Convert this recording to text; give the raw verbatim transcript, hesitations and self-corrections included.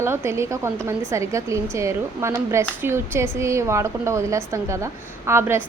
తెలియక కొంతమంది సరిగ్గా క్లీన్ చేయరు. మనం బ్రష్ యూజ్ చేసి వాడకుండా వదిలేస్తాం కదా, ఆ బ్రష్.